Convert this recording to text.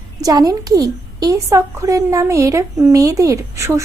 জানেন কি এস অক্ষরের নামের মেয়েদের?